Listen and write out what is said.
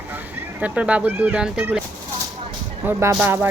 তারপর বাবুর দুধ আনতে ভুলে ওর বাবা আবার।